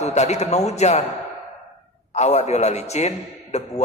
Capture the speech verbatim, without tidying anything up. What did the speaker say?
Tadi kena hujan. Awak dia lah licin, debu.